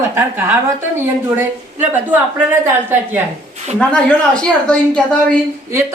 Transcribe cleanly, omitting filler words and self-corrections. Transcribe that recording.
વધારે કહારો હતો ને એની જોડે, એટલે બધું આપણને જ હાલતા ત્યાં. ના ના, યો આવશે યાર, તો એમ કહેતા આવી. એ.